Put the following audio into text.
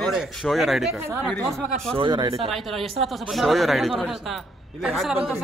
Show your ID card. Show your ID card. Show your ID card.